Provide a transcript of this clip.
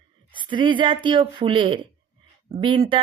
স্ত্রীজাতীয় ফুলের।